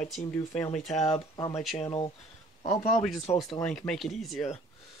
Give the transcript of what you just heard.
Team Dew family tab on my channel. I'll probably just post a link, make it easier.